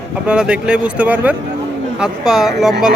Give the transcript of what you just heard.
আপনারা দেখলেই বুঝতে পারবেন। হাত পা লম্বা।